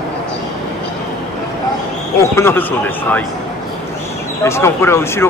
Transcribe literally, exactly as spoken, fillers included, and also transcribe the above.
お、なるそうです。はい。しかもこれは後ろ。